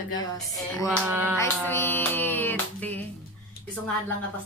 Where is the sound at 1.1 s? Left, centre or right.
Centre.